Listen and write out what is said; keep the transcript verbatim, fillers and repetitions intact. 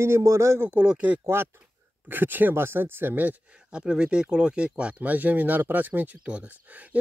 Mini morango eu coloquei quatro, porque eu tinha bastante semente, aproveitei e coloquei quatro, mas germinaram praticamente todas.